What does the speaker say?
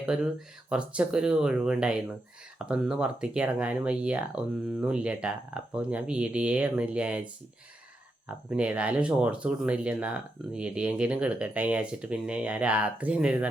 ഒരു കുറച്ചൊക്കെ ഒരു ഒഴിവുണ്ടായിരുന്നു. അപ്പം ഇന്ന് പുറത്തേക്ക് ഇറങ്ങാനും വയ്യ, ഒന്നുമില്ല കേട്ടാ. അപ്പോൾ ഞാൻ വീഡിയോ ഇടണില്ല വിചാരിച്ച്. അപ്പം പിന്നെ ഏതായാലും ഷോർട്സ് ഇടണില്ല, എന്നാൽ വീഡിയോ എങ്കിലും എടുക്കട്ടെ വിചാരിച്ചിട്ട് പിന്നെ ഞാൻ രാത്രി തന്നെ ഇരുന്ന്.